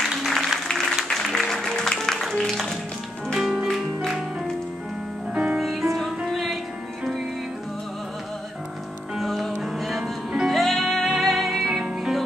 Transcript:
Please don't make me be good, though heaven may be.